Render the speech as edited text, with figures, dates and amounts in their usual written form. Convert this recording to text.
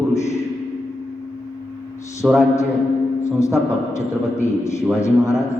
पुरुष स्वराज्य संस्थापक छत्रपती शिवाजी महाराज.